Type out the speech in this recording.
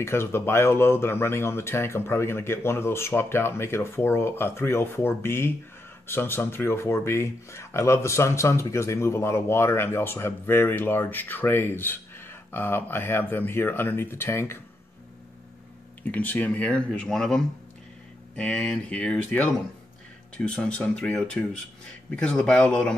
Because of the bioload that I'm running on the tank, I'm probably going to get one of those swapped out and make it a 304B, Sunsun 304B. I love the Sunsuns because they move a lot of water and they also have very large trays. I have them here underneath the tank. You can see them here. Here's one of them. And here's the other one. Two Sunsun 302s. Because of the bioload, I'm